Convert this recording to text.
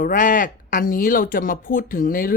แรกอันนี้เราจะมาพูดถึงในเ